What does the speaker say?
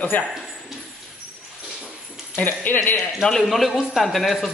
O sea, mira, mira, mira, no le gustan tener esos